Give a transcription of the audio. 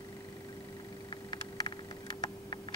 (no speech)